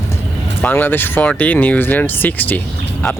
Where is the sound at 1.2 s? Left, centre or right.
Centre.